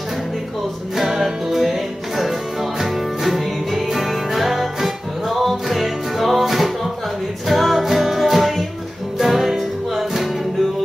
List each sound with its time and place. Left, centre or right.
1.2 s music: centre